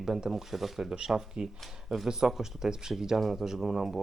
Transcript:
Będę mógł się dostać do szafki. Wysokość tutaj jest przewidziana na to, żeby nam było